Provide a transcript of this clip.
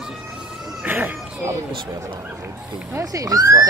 I would be swearing at the road. That's it, you just.